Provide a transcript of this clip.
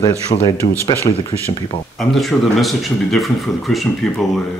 Should they do, especially the Christian people? I'm not sure the message should be different for the Christian people.